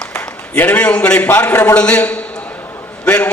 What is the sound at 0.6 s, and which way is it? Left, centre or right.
A man's voice, left.